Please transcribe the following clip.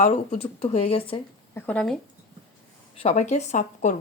উপযুক্ত হয়ে গেছে। এখন আমি সবাইকে সার্ভ করব।